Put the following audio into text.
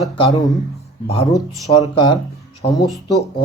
কারণ ভারত সরকার সমস্ত।